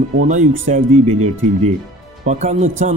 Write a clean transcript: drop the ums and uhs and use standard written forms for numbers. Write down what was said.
10'a yükseldiği belirtildi. Bakanlıktan